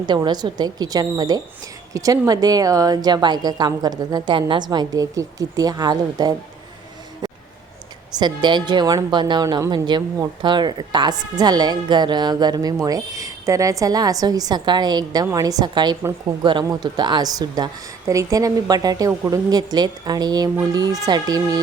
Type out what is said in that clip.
तेवढंच होतं आहे किचनमध्ये. किचनमध्ये ज्या बायका काम करतात ना, त्यांनाच माहिती आहे की किती हाल होत आहेत. सध्या जेवण बनवणं म्हणजे मोठं टास्क झालं आहे गरमीमुळे. तर चला, असो, ही सकाळ आहे एकदम आणि सकाळी पण खूप गरम होत होतं आजसुद्धा. तर इथे ना मी बटाटे उकडून घेतलेत आणि मुलीसाठी मी.